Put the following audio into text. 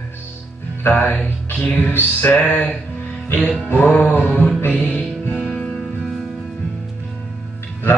Like you said it would be.